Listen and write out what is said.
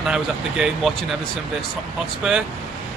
And I was at the game watching Everton vs Tottenham Hotspur.